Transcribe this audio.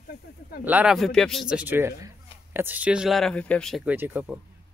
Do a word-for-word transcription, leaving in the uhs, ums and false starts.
Lara wypieprzy, coś czuję. Ja coś czuję, że Lara wypieprzy, jak będzie kopał.